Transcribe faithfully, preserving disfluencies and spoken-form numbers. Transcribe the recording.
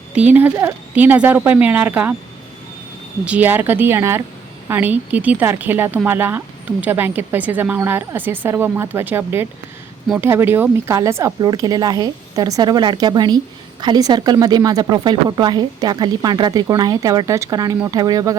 तीन हजार तीन हजार रुपये मिळणार का? जी आर कधी येणार आणि किती तारखेला तुम्हाला तुमच्या बँकेत पैसे जमा होणार, असे सर्व महत्त्वाचे अपडेट मोठ्या व्हिडिओ मी कालच अपलोड केलेला आहे. तर सर्व लाडक्या बहिणी, खाली सर्कलमध्ये माझा प्रोफाईल फोटो आहे, त्याखाली पांढरा त्रिकोण आहे, त्यावर टच करा आणि मोठा व्हिडिओ बघा.